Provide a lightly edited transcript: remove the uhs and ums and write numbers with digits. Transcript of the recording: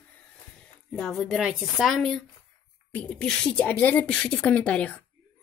Да, выбирайте сами. Пишите, обязательно пишите в комментариях.